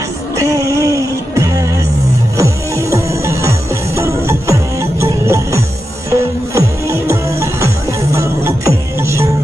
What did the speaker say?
Status.